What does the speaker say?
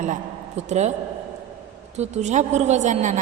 पुत्र, तू तुझ्या पूर्वजांना.